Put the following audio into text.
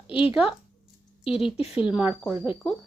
ಈಗ ಈ ರೀತಿ ಫಿಲ್ ಮಾಡ್ಕೊಳ್ಬೇಕು.